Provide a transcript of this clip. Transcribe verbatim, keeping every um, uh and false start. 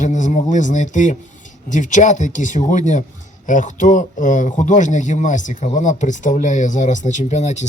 Не змогли знайти дівчат, які сьогодні, е, хто е, художня гімнастика, вона представляє зараз на чемпіонаті.